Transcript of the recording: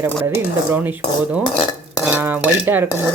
ஆகிடக்கூடாது, இந்த ப்ரௌனிஷ் போதும். ஒயிட்டாக இருக்கும்போது.